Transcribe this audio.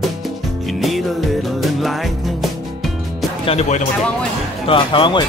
You need a little enlightening. 这样就不会那么甜。台湾味。对啊，台湾味。